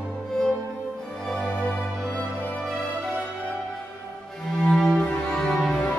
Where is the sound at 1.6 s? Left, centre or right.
Centre.